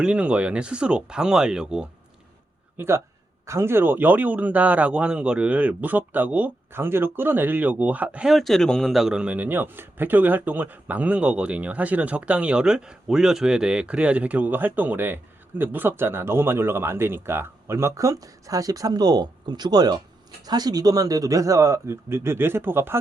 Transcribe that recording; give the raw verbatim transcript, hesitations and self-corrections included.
올리는 거예요. 내 스스로 방어하려고. 그러니까 강제로 열이 오른다라고 하는 거를 무섭다고 강제로 끌어내리려고 하- 해열제를 먹는다 그러면은요, 백혈구 활동을 막는 거거든요. 사실은 적당히 열을 올려줘야 돼. 그래야지 백혈구가 활동을 해. 근데 무섭잖아. 너무 많이 올라가면 안 되니까. 얼마큼? 사십삼 도. 그럼 죽어요. 사십이 도만 돼도 뇌사, 뇌, 뇌, 뇌세포가 파괴.